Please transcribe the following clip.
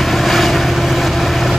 (no speech)